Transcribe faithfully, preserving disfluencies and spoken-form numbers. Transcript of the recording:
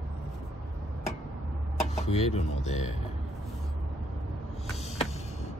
増えるので。